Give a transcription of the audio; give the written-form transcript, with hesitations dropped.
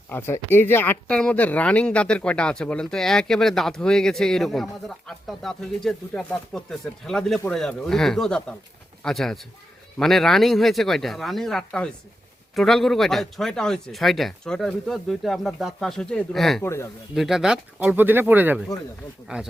আচ্ছা, এই যে আটটার মধ্যে রানিং দাঁতের কয়টা আছে বলেন তো? একেবারে দাঁত হয়ে গেছে এরকম। আমাদের আটটা দাঁত হয়ে গেছে, দুটা দাঁত পড়তেছে, ঠেলা দিলে পড়ে যাবে, ওই দুটো দাঁতাল। আচ্ছা আচ্ছা, মানে রানিং হয়েছে কয়টা? রানিং আটটা হয়েছে। টোটাল গরু কয়টা? ছয়টা হয়েছে। ছয়টা। ছয়টার ভিতর দুইটা আপনার দাঁত ফাঁস হয়েছে, এই দুটো দাঁত পড়ে যাবে। দুইটা দাঁত অল্প দিনে পড়ে যাবে। পড়ে যাবে অল্প। আচ্ছা।